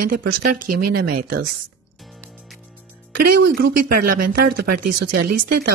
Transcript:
Për shkarkimin e Metës. Kreu i grupit parlamentar të Partisë Socialiste,